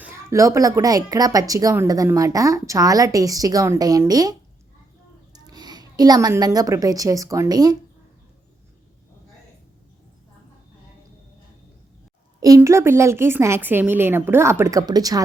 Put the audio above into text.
లోపల కూడా ఎక్కడా పచ్చిగా ఉండదన్నమాట. చాలా టేస్టీగా ఉంటాయండి. ఇలా మందంగా ప్రిపేర్ చేసుకోండి. ఇంట్లో పిల్లలకి స్నాక్స్ ఏమీ లేనప్పుడు అప్పటికప్పుడు చాలా